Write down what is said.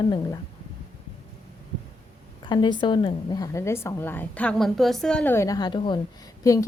หนึ่งหลัก ขั้นด้วยโซ่หนึ่งนี่ค่ะได้สองลาย ถักเหมือนตัวเสื้อเลยนะคะ ทุกคนเพียง